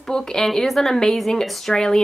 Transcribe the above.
Book, and it is an amazing Australian